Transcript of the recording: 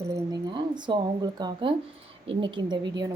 சொல்லியிருந்தீங்க. ஸோ அவங்களுக்காக இன்றைக்கி இந்த வீடியோ.